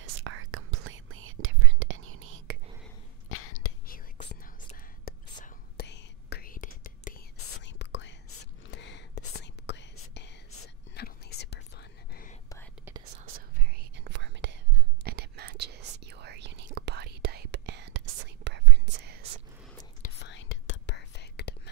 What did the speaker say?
Are completely different and unique, and Helix knows that, so they created the sleep quiz. The sleep quiz is not only super fun, but it is also very informative, and it matches your unique body type and sleep preferences to find the perfect.